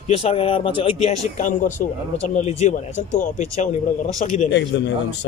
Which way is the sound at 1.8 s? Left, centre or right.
Left.